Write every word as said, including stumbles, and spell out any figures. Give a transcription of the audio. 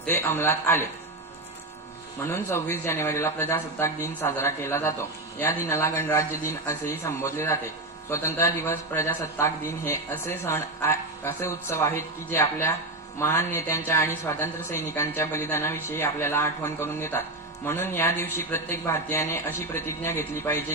ते अंमलात आले. म्हणून सव्वीस जानेवारीला प्रजासत्ताक दिन साजरा केला जातो. या दिनाला गणराज्य दिन असेही संबोधले जाते. स्वतंत्रता दिवस, प्रजासत्ताक दिन हे असे सण, असे उत्सव आहेत की जे आपल्या महान नेत्यांच्या आणि स्वातंत्र्य सैनिकांच्या बलिदानाविषयी आपल्याला आठवण करून देतात. म्हणून या दिवशी प्रत्येक भारतीयाने अशी प्रतिज्ञा घेतली पाहिजे.